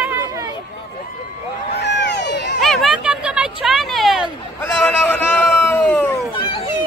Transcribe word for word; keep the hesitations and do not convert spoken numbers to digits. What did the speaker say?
Hey, welcome to my channel! Hello, hello, hello!